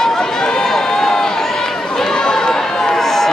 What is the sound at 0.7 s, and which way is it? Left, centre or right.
Run, centre.